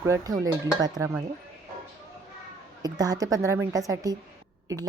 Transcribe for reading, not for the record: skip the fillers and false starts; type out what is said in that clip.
उकळत ठेवलं इडली पात्रामध्ये. एक 10 ते 15 मिनटासाठी इडल्या.